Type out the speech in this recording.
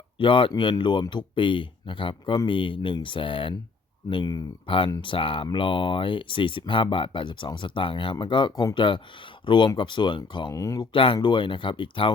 ยอดเงินรวมทุกปีนะครับ ก็มี 101,345 บาท 82 สตางค์นะครับ มันก็คงจะรวมกับส่วนของลูกจ้างด้วยนะครับ อีกเท่า